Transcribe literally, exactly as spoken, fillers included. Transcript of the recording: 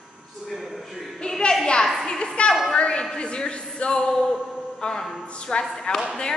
Just looking at the tree. He did, yes, he just got worried because you're so um, stressed out there.